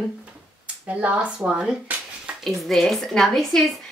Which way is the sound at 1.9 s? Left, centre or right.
Right.